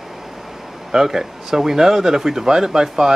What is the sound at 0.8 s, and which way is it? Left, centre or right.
Speech, centre.